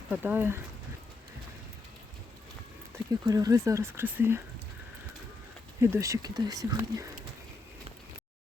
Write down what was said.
Падає. Такі кольори зараз красиві. І дощик іде сьогодні.